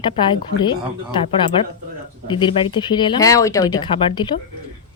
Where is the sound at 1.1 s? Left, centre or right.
Centre.